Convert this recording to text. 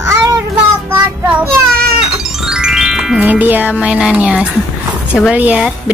Ini dia mainannya. Coba lihat.